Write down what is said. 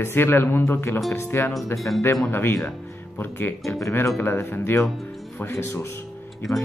Decirle al mundo que los cristianos defendemos la vida, porque el primero que la defendió fue Jesús.